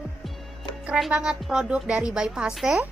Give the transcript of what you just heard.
Keren banget produk dari Bypass.